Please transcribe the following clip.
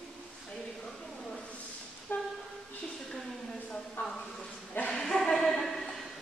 Are you recording or? No, she's recording herself. Ah, okay, good.